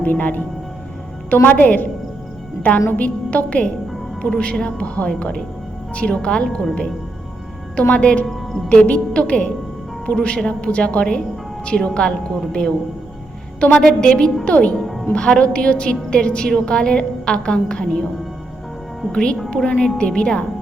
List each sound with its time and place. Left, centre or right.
0.0 s a woman's voice: left
1.5 s a woman's voice: left
7.8 s a woman's voice: left
8.3 s a woman's voice: centre
8.7 s a woman's voice: left
19.1 s a woman's voice: left